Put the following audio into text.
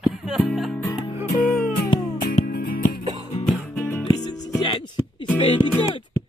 Listen to gents, it's really good.